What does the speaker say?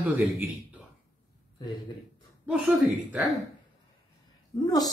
Del grito. Del grito. ¿Vos sos de gritar? No.